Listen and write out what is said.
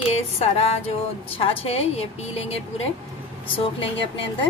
ये सारा जो छाछ है ये पी लेंगे, पूरे सोख लेंगे अपने अंदर।